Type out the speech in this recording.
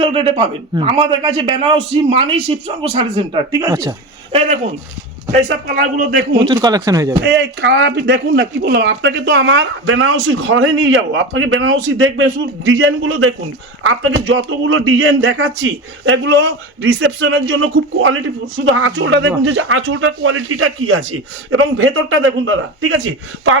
রেটে পাবেন। আমাদের কাছে বেনারসি মানেই শিবশঙ্কর শাড়ি সেন্টার, ঠিক আছে? এই দেখুন, এইসব কালারগুলো দেখুন। প্রচুর কালেকশন হয়ে যাবে। এই কালার আপনি দেখুন না, কি বললাম আপনাকে, তো আমার বেনারসি ঘরে নিয়ে যাবো, আপনাকে বেনারসি দেখবেন, শুধু ডিজাইনগুলো দেখুন। আপনাকে যতগুলো ডিজাইন দেখাচ্ছি এগুলো রিসেপশনের জন্য খুব কোয়ালিটি। শুধু আঁচলটা দেখুন যে আঁচলটার কোয়ালিটিটা কি আছে এবং ভেতরটা দেখুন দাদা, ঠিক আছে? তো।